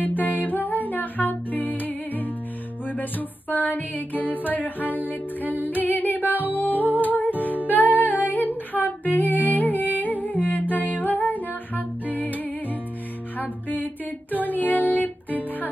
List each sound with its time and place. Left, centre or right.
0.0 s music: left
13.4 s music: left